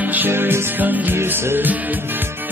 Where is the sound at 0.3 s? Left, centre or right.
Right.